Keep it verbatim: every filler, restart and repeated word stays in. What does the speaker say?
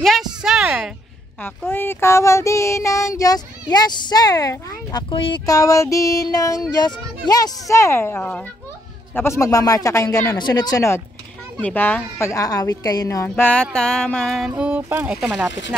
Yes, sir! Ako'y kawal din ng Diyos. Yes, sir! Ako'y kawal din ng Diyos. Yes, sir! Oh. Tapos magmamarcha kayong gano'n, sunod-sunod. Di ba? Pag-aawit kayo noon. Bata man upang, ito malapit na.